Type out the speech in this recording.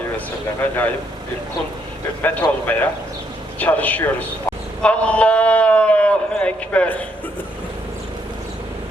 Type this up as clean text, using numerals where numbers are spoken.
Ve selleme layık bir kul, ümmet olmaya çalışıyoruz. Allahu Ekber.